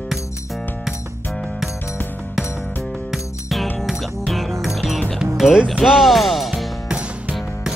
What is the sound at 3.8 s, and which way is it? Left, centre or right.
Music, centre.